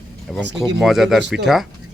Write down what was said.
এবং খুব মজাদার পিঠা।